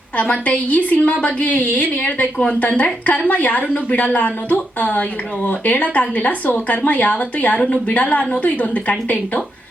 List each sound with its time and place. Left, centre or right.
0.2 s a woman's voice: left